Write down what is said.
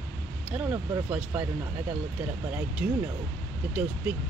I don't know if butterflies fight or not. I gotta look that up. But I do know that those big